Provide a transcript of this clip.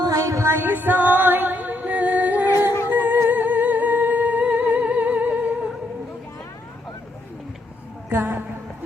ให้ไผซอย กะ